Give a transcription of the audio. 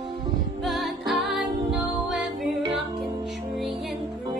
But I know every rock and tree and